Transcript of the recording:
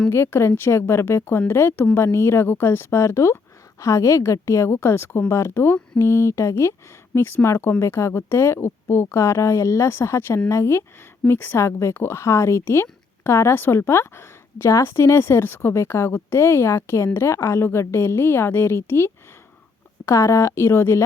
ನಮಗೆ ಕ್ರಂಚಿಯಾಗಿ ಬರಬೇಕು ಅಂದರೆ ತುಂಬ ನೀರಾಗೂ ಕಲಿಸ್ಬಾರ್ದು, ಹಾಗೆ ಗಟ್ಟಿಯಾಗೂ ಕಲಿಸ್ಕೊಬಾರ್ದು. ನೀಟಾಗಿ ಮಿಕ್ಸ್ ಮಾಡ್ಕೊಬೇಕಾಗುತ್ತೆ. ಉಪ್ಪು ಖಾರ ಎಲ್ಲ ಸಹ ಚೆನ್ನಾಗಿ ಮಿಕ್ಸ್ ಆಗಬೇಕು. ಆ ರೀತಿ ಖಾರ ಸ್ವಲ್ಪ ಜಾಸ್ತಿನೇ ಸೇರಿಸ್ಕೋಬೇಕಾಗುತ್ತೆ. ಯಾಕೆ ಅಂದರೆ ಆಲೂಗಡ್ಡೆಯಲ್ಲಿ ಯಾವುದೇ ರೀತಿ ಖಾರ ಇರೋದಿಲ್ಲ.